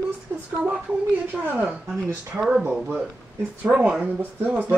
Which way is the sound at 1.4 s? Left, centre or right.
Centre.